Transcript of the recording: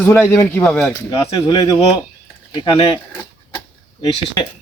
ঝুলাই দেবেন কিভাবে আর কি? গাছে ঝুলে দেবো এখানে এই শেষে।